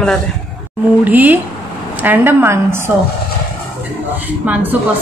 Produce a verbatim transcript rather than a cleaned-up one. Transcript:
ମୁଢ଼ି ଆଣ୍ଡ ମାଂସ ମାଂସ।